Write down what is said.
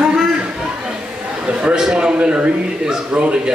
The first one I'm going to read is Grow Together.